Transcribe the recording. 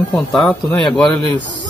Em contato, né? E agora eles